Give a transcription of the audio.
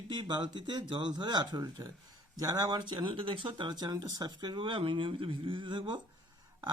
বালতিতে জল ধরে 18 লিটার। যারা আমার চ্যানেলটা দেখছো, তারা চ্যানেলটা সাবস্ক্রাইব করবে। আমি নিয়মিত ভিডিও দিতে থাকবো।